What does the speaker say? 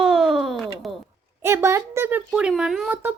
এবার দেবে পরিমাণ মতো।